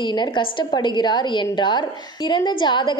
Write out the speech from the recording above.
கஷ்டப்படுகிறார் என்றார். பிறந்த ஜாதக.